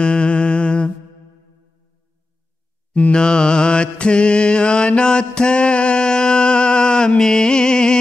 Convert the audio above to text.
નાથ અનાથ.